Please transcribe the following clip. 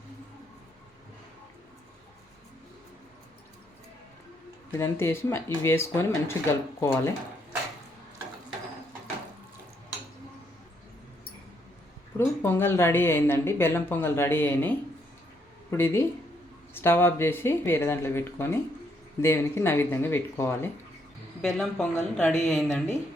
ఇదంతా వేసి ఇవి వేసుకొని మంచిగా కలుపుకోవాలి. ఇప్పుడు పొంగల్ రెడీ అయిందండి. బెల్లం పొంగల్ రెడీ అయినాయి. ఇప్పుడు ఇది స్టవ్ ఆఫ్ చేసి వేరే దాంట్లో పెట్టుకొని దేవునికి నైవేద్యంగా పెట్టుకోవాలి. బెల్లం పొంగల్ రెడీ అయిందండి.